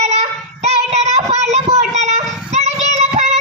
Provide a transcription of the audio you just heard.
टरटरा फाडलं पोटाला, त्यानं गेलं खाणं.